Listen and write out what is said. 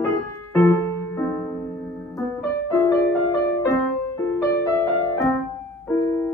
(no speech)